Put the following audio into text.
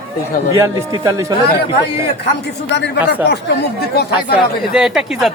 42-43 হলে বিক্রি করতে। খান কিছু দাদির বেটার কষ্ট মুখ দিয়ে কথাই বাড়াবে। আচ্ছা, এই যে এটা কি জাত?